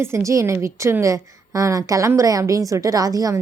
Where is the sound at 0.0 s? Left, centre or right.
Right.